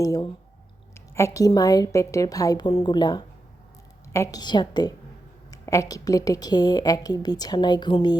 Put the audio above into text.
নিয়ম। একই মায়ের পেটের ভাই বোনগুলা একই সাথে একই প্লেটে খেয়ে একই বিছানায় ঘুমিয়ে।